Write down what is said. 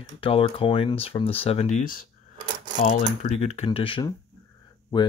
Dollar coins from the 70s, all in pretty good condition, with